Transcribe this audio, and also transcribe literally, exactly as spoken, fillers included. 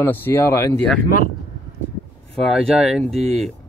السيارة عندي أحمر، فجاي عندي.